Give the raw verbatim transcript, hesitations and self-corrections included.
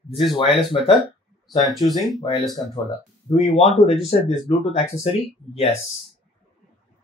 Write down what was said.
This is wireless method, so I am choosing wireless controller. Do you want to register this Bluetooth accessory? Yes.